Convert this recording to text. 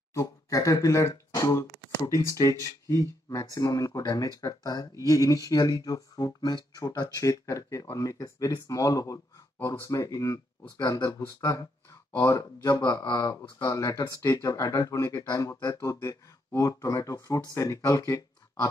तो कैटरपिलर जो fruiting stage ही maximum इनको डैमेज करता है। ये इनिशियली जो फ्रूट में छोटा छेद करके और make a very small hole और उसमें इन उसके अंदर घुसता है, और जब उसका लेटर स्टेज जब एडल्ट होने के टाइम होता है तो वो टोमेटो फ्रूट से निकल के।